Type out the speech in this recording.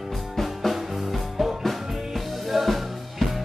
Oh, Camellia.